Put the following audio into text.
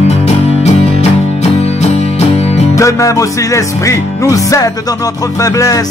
De même aussi l'Esprit nous aide dans notre faiblesse.